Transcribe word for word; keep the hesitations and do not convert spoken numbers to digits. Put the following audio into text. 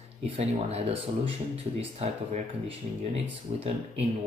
If anyone had a solution to this type of air conditioning units with an in